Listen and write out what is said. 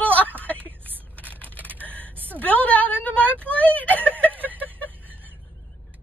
Eyes spilled out into my plate.